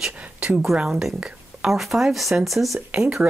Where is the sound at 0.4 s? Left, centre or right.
Right.